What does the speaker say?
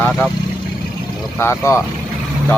ครับ ลูกค้าก็จอ